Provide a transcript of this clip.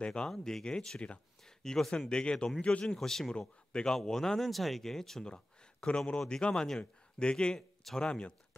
내가 네게 주리라. 이것은 내게 넘겨준 것이므로 내가 원하는 자에게 주노라. 그러므로 네가 만일 내게 절하면